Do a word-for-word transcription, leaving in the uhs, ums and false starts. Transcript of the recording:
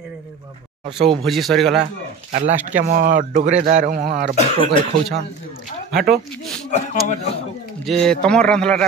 ସବୁ ଭୋଜି ସରିଗଲା ଆର୍ ଲାଷ୍ଟକେ ଆମ ଡୋଗରେ ଦାର ଆର୍ ଭାଟୋ କରି ଖାଉଛନ୍। ଭାଟୋ ଯେ ତମର ରାନ୍ଧଲାଟା।